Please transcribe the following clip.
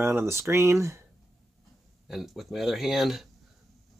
Around on the screen, and with my other hand,